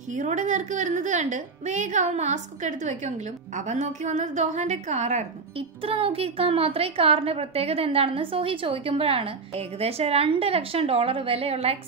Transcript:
ഹീറോയുടെ നേർക്ക് വരുന്നത് കണ്ട് വേഗം അവൻ മാസ്ക് ഒക്കെ എടുത്ത് വെക്കുമെങ്കിലും അവൻ നോക്കി വന്നത് ദോഹാന്റെ കാറായിരുന്നു. ഇത്ര നോക്കിക്കാൻ മാത്രമേ ഈ കാറിന്റെ പ്രത്യേകത എന്താണെന്ന് സോഹി ചോദിക്കുമ്പോഴാണ് ഏകദേശം $2 ലക്ഷം വിലയുള്ള